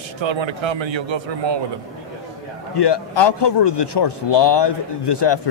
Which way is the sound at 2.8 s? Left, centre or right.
Left.